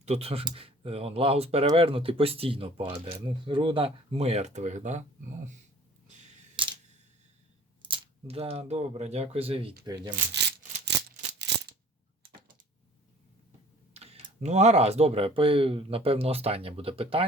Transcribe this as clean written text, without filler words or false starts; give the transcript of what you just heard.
Тут он, лагус перевернутий постійно падає. Ну, руна мертвих, да? Ну. Да, добре, дякую за відповіді. Ну, гаразд, добре, напевно, останнє буде питання.